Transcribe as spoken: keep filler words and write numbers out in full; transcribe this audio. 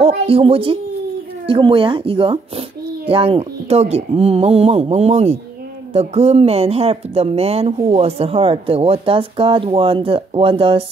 어, 이거 뭐지? 이거 뭐야? 이거 양 doggy 멍멍 멍멍이. The good man helped the man who was hurt. What does God want, want us?